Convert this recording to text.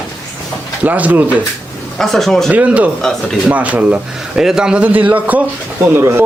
Last গরুতে। আচ্ছা, সমস্যা দিবেন তো? আচ্ছা, ঠিক আছে। মাশাআল্লাহ। এটার দাম চাচ্ছেন 3 লক্ষ 15।